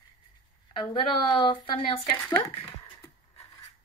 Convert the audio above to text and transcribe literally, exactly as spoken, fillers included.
A little thumbnail sketchbook.